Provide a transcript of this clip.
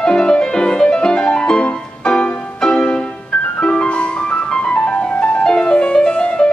(no speech)